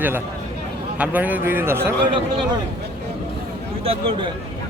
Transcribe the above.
জেলা। হাট বসে কিন্তু 2 দিন দর্শক।